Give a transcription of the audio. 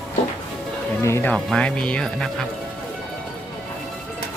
วันนี้ดอกไม้มีเยอะนะครับ